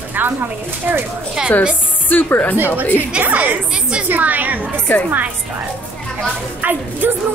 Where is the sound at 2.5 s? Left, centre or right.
Right.